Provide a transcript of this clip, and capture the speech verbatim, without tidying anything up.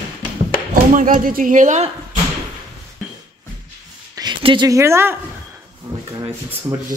Oh my god, did you hear that? Did you hear that? Oh my god, I think somebody just